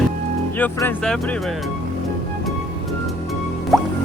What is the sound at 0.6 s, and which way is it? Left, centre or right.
Speech, centre.